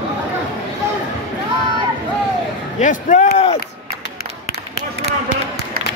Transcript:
Yes, Brad! March around, Brad.